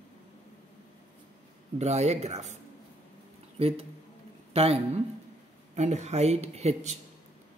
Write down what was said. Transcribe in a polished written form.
Draw a graph with time and height h.